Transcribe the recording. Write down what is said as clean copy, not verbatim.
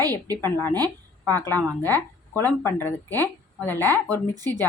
எப்படி பண்ணலான்னு பார்க்கலாம் வாங்க. குழம்பு பண்ணுறதுக்கு முதல்ல ஒரு மிக்சி ஜார்.